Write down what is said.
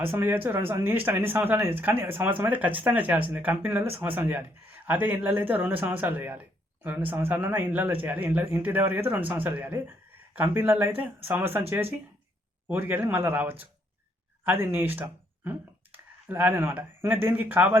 సంవత్సరం చేయొచ్చు, 2 సంవత్సరాలు, నీ ఇష్టం, ఎన్ని సంవత్సరాలు చేయొచ్చు. కానీ సంవత్సరం అయితే ఖచ్చితంగా చేయాల్సిందే. కంపెనీలలో సంవత్సరం చేయాలి. అదే ఇళ్ళల్లో అయితే 2 సంవత్సరాలు చేయాలి. 2 సంవత్సరాలన్నా ఇళ్ళల్లో చేయాలి. ఇంటి డ్రైవర్ అయితే 2 సంవత్సరాలు చేయాలి. కంపెనీలలో అయితే సంవత్సరం చేసి ఊరికి వెళ్ళి మళ్ళీ రావచ్చు. అది నీ ఇష్టం. అదనమాట. ఇంకా దీనికి కావాల్సిన.